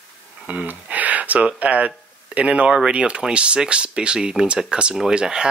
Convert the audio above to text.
So at NNR rating of 26 basically means that cuts the noise in